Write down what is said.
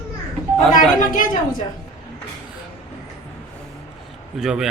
ગાડીમાં ક્યાં જવું છે? જો ભાઈ.